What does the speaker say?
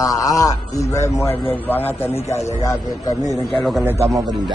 A y B muebles van a tener que llegar, que miren qué es lo que le estamos brindando.